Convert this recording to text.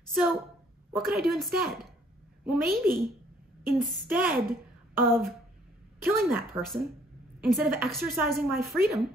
So what could I do instead? Well, maybe instead of killing that person, instead of exercising my freedom.